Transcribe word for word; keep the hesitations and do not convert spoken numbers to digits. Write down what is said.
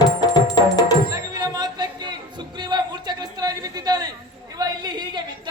ನಗುವಿನ ಮಾತ್ರಕ್ಕೆ ಸುಗ್ರೀವ ಮೂರ್ಛಗ್ರಸ್ತನಾಗಿ ಬಿದ್ದಿದ್ದಾನೆ. ಇವ ಇಲ್ಲಿ ಹೀಗೆ ಬಿದ್ದ.